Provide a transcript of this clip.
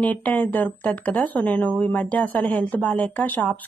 Net అనేది దొరుకుతుంది కదా. సో నేను ఈ మధ్య అసలు హెల్త్ బాగాలేక షాప్స్